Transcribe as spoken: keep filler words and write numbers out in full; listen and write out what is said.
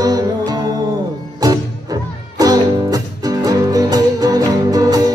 Ay, ángeles volando.